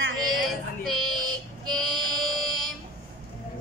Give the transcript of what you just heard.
Que.